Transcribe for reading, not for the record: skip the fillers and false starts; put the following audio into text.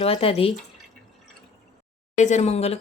सर्वात आधी जर मंगल.